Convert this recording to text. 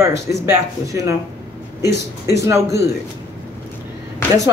It's backwards, you know. It's no good. That's why.